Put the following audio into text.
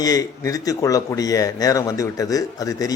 நிறுத்திக் கொள்ளக்கூடிய நேரம் வந்துவிட்டது. அது தெரிய.